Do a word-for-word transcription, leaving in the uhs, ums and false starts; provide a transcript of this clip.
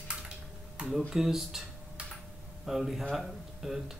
Locust, I already have it.